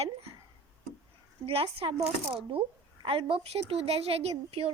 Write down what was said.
Dla samochodu albo przed uderzeniem pioruna.